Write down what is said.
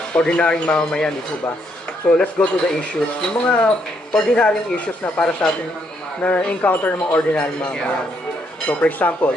Ordinaryong mamamayan, di po ba? So let's go to the issues. Yung mga ordinaryong issues na para sa atin na encounter ng mga ordinaryong mamamayan. So for example,